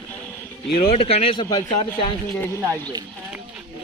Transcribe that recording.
ఈ రోడ్డు కనీసం 10 సార్లు శాంక్షన్ చేసింది, ఆగిపోయింది.